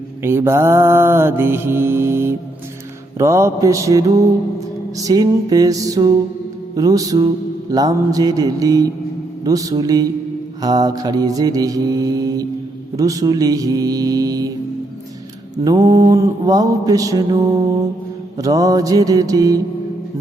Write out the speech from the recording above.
ইবাদিহি। র পেশ রু, সিন পেশ সু, রুসু, লাম জের লি, রুসুলি, হা খাড়ি জের হি, রুসুলিহি। নুন ওয়াও পেশ নু, র জের রি।